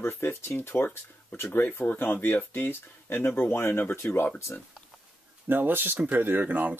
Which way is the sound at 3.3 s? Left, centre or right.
Left.